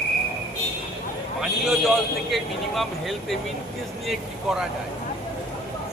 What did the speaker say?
পানীয় জল থেকে মিনিমাম হেলথ এমিনিটিস নিয়ে কি করা যায়।